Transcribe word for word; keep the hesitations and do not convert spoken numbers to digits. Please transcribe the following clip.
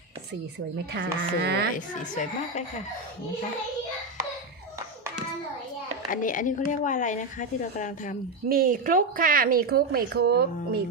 สีสวยไหมคะ สีสวยสีสวยมากเลยค่ะเห็นไหมคะ อันนี้อันนี้เขาเรียกว่าอะไรนะคะ ที่เรากำลังทำ มีคลุกค่ะ มีคลุกมีคลุกมี